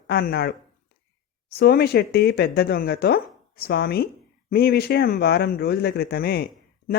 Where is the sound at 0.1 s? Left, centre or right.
Left.